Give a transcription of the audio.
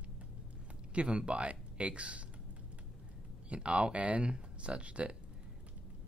Given by x in Rn such that